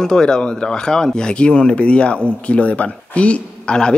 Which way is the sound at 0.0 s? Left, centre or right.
Centre.